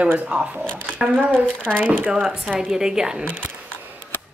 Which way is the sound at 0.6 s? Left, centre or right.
Centre.